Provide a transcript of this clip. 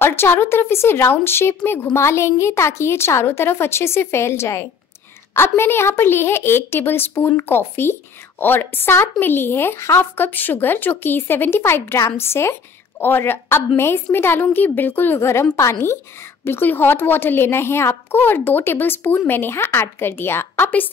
और चारों तरफ इसे राउंड शेप में घुमा लेंगे ताकि ये चारों तरफ अच्छे से फैल जाए। अब मैंने यहाँ पर ली है 1 टेबलस्पून कॉफ़ी और साथ में ली है half cup sugar जो कि 75 ग्राम्स है। और अब मैं इसमें डालूंगी बिल्कुल गर्म पानी, बिल्कुल हॉट वाटर लेना है आपको, और 2 टेबलस्पून मैंने यहाँ ऐड कर दिया। आप इस